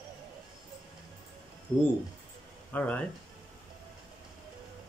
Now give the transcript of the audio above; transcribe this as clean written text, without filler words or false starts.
Ooh, all right.